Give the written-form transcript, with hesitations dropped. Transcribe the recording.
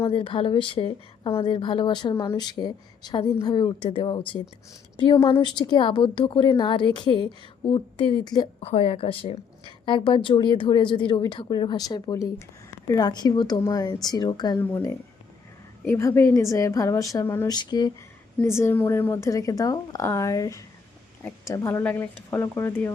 আমাদের ভালোবেসে আমাদের ভালোবাসার মানুষকে স্বাধীনভাবে উঠতে দেওয়া উচিত। প্রিয় মানুষটিকে আবদ্ধ করে না রেখে উঠতে দিতে হয় আকাশে। একবার জড়িয়ে ধরে যদি রবি ঠাকুরের ভাষায় বলি, রাখিব তোমায় চিরকাল মনে। এভাবেই নিজের ভালোবাসার মানুষকে নিজের মনের মধ্যে রেখে দাও। আর একটা ভালো লাগলে একটা ফলো করে দিও।